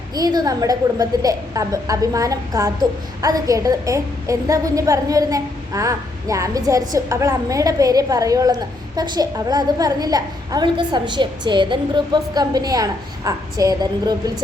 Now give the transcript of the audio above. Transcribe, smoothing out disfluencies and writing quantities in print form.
ഗീതു നമ്മുടെ കുടുംബത്തിന്റെ അഭിമാനം കാത്തു. അത് കേട്ടത് എന്താ കുഞ്ഞ് പറഞ്ഞു വരുന്നേ? ആ, ഞാൻ വിചാരിച്ചു അവൾ അമ്മയുടെ പേരെ പറയുള്ളെന്ന്. പക്ഷെ അവൾ അത് പറഞ്ഞില്ല. അവൾക്ക് സംശയം ചേതൻ ഗ്രൂപ്പ് ഓഫ് കമ്പനിയാണ്. ആ ചേതൻ ഗ്രൂപ്പിൽ.